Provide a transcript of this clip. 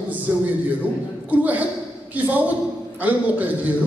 الزاوية ديالو، كل واحد كيفاوض على الموقع ديالو.